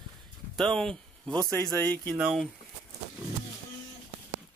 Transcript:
Então, vocês aí que não